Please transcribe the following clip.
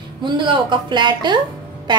ముందుగా ఒక ఫ్లాట్